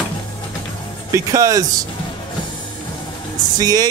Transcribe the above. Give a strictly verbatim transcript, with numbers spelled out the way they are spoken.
Because C